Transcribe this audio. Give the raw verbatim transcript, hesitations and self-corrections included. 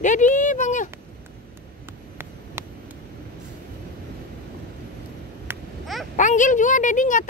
Dedi panggil. Panggil juga Dedi nggak.